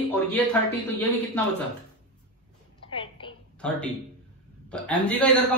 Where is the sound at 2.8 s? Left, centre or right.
Centre.